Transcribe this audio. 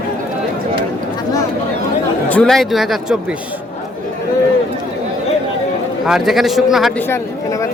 জুলাই 2024। আর যেখানে শুকনো হাড্ডিসার কেনাবেচা।